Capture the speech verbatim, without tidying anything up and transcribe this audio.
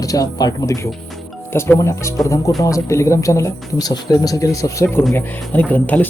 पार्टमध्ये घेऊ. त्याचप्रमाणे आपलं स्पर्धांकुर नावाचं टेलिग्राम चॅनल आहे, तुम्ही सबस्क्राईब नसेल केलं, सबस्क्राईब करून घ्या आणि ग्रंथालय.